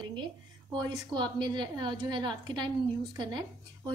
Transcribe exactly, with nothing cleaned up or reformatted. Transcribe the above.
करेंगे और इसको आपने जो है रात के टाइम यूज़ करना है। और।